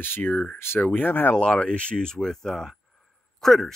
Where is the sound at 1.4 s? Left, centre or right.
Centre.